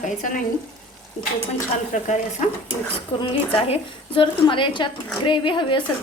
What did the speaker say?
टाकायचा नाही, तो पण छान प्रकारे असा मिक्स करून घ्यायचा आहे. जर तुम्हाला याच्यात ग्रेव्ही हवी असेल.